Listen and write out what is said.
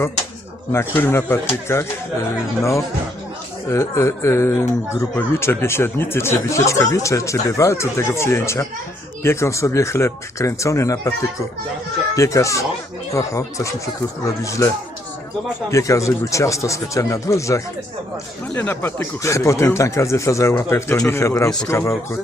Na którym na patykach, no, grupowicze, biesiadnicy, czy wycieczkowicze, czy bywalcy tego przyjęcia pieką sobie chleb kręcony na patyku. Piekarz, oho, coś mi się tu robi źle. Piekarz zrobił ciasto specjalne na drożdżach. Ale na patyku chlebek był. Potem tam każdy wsadzał łapę w tą michę, brał po kawałku.